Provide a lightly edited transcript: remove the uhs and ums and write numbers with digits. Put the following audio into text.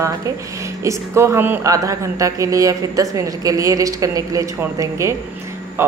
के इसको हम आधा घंटा के लिए या फिर 10 मिनट के लिए रेस्ट करने के लिए छोड़ देंगे।